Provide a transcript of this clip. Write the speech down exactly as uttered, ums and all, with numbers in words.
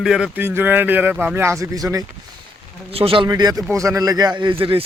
NDRF, তিনজন NDRF, আমি আসি পিছনে সোশ্যাল মিডিয়াতে পৌঁছানোর লেগে। এই যে।